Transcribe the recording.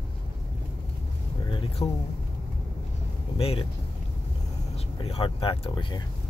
Really cool. We made it. It's pretty hard packed over here.